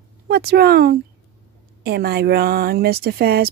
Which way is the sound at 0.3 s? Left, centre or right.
Right.